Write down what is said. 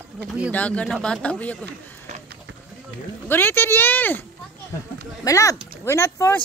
Daga na bata buyag ko. Gunitin Yel. My love, we not force.